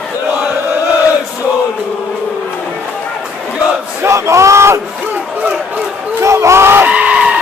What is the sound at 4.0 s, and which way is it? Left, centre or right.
Battle cry, right.